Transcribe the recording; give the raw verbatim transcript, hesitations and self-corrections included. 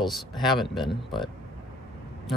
Haven't been, but.